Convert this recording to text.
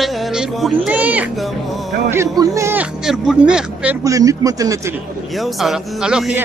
Air bu neex, air bu neex, air bu neex, air bu leen nit mënta nettali. Alors.